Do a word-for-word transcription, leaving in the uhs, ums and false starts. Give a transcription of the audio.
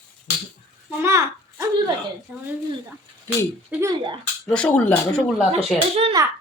মামা, আমি কি? রসগোল্লা, রসগোল্লা তো শেষ। না।